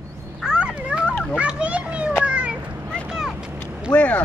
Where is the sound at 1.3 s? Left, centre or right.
Centre.